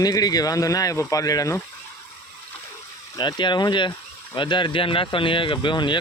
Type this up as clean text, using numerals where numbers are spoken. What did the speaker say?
નીકળી ગઈ, વાંધો ના આવ્યો પાડેડાનો. અત્યારે શું છે, વધારે ધ્યાન રાખવાની છે કે ભેહુંની.